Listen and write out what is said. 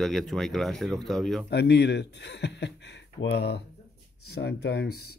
I get to my glasses, Octavio? I need it. Well, sometimes.